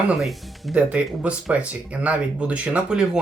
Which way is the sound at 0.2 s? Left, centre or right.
Centre.